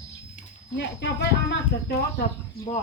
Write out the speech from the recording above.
เนี่ยจะไปเอามาจะจ่อจะบ่